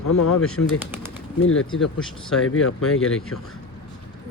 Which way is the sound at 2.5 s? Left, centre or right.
Left.